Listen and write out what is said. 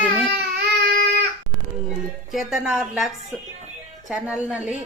ಇದ್ದೀನಿ. ಚೇತನ ಅವ್ರ ವ್ಲಾಗ್ಸ್ ಚಾನಲ್ನಲ್ಲಿ.